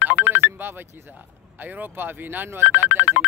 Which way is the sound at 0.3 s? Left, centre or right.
Right.